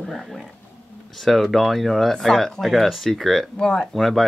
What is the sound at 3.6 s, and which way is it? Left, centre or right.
Speech, centre.